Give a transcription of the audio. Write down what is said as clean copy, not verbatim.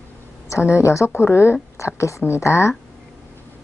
저는 6코를 잡겠습니다.